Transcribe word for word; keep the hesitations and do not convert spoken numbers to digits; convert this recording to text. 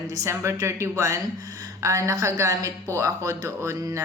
December thirty-one, uh, nakagamit po ako doon.